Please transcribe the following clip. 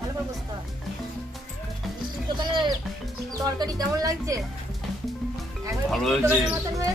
ভালো করে বসতে হবে। মিষ্টির দোকানের তরকারি কেমন লাগছে? ভালো হয়েছে।